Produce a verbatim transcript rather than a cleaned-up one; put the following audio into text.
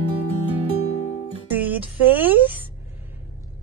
Sweet face.